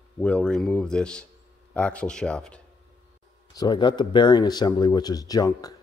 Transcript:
We'll remove this axle shaft. So I got the bearing assembly, which is junk.